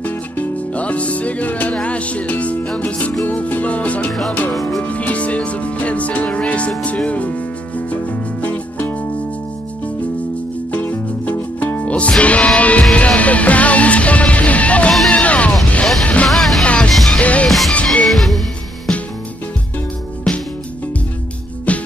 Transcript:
of cigarette ashes, and the school floors are covered with pieces of pencil eraser too. Well, sooner or later the ground's gonna be holding all of my ashes too.